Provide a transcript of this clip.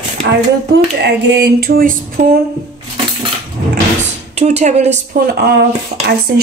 I will put again 2 tablespoon of icing.